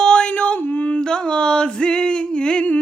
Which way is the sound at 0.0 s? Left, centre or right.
Left.